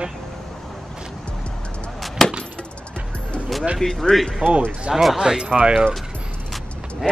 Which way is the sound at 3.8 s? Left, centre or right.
Centre.